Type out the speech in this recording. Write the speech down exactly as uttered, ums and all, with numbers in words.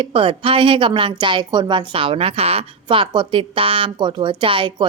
เปิดไพ่ให้กำลังใจคนวันเสาร์นะคะ ฝากกดติดตามกดหัวใจกด